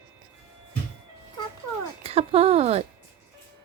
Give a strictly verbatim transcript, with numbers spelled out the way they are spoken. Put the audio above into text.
ข้าวโพด ข้าวโพด